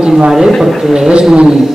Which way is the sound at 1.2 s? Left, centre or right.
Centre.